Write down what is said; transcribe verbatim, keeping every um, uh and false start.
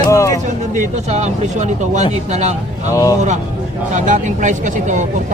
Guys, so dito sa Amplis one ito, one eight na lang. Ang Oo. mura. Sa dating price kasi ito, four.